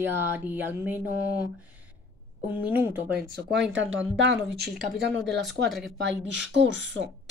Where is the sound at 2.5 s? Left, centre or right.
Centre.